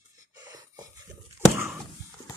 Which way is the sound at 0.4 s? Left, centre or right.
Centre.